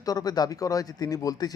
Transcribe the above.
তরফে দাবি করা হয়েছে, তিনি বলতে।